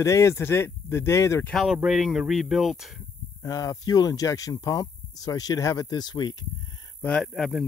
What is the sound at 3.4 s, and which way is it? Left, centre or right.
Speech, left.